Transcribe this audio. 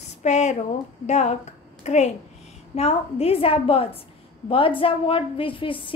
Sparrow, duck, crane. Now these are birds. Birds are what which we see.